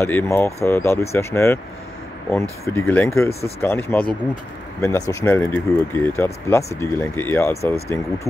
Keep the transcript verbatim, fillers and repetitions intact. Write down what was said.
Halt eben auch äh, dadurch sehr schnell. Und für die Gelenke ist es gar nicht mal so gut, wenn das so schnell in die Höhe geht. Ja, das belastet die Gelenke eher, als dass es denen gut tut.